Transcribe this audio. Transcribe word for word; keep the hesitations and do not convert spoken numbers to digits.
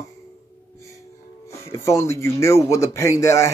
If only you knew what the pain that I